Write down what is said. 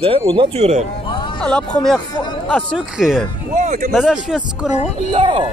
و naturel. La première fois sucré. ما دارش فيها السكر هو؟ لا.